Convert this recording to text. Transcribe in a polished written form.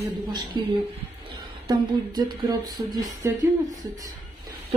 Еду в Башкирию. Там будет где-то градусов 10-11.